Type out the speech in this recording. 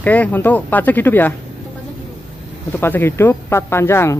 Oke, untuk pajak hidup ya? Untuk pajak hidup, plat panjang.